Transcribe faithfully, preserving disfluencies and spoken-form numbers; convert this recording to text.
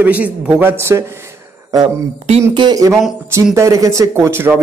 বেশি ভোগাচ্ছে টিমকে এবং চিন্তায় রেখেছে কোচ রবি।